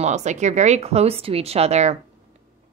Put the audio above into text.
Almost like you're very close to each other.